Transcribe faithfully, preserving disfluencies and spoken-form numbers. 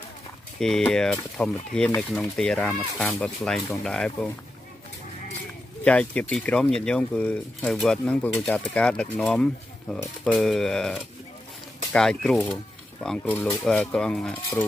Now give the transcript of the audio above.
ជាបឋមធាននៅក្នុងទីអារាមដ្ឋានវត្តស្លែងផងដែរបងចែកជាពីរក្រុមញាតិញោមគឺនៅវត្តហ្នឹងព្រះគ្រូចតកាដឹកនាំធ្វើកាយគ្រូព្រះអង្គគ្រូលោកព្រះអង្គគ្រូ។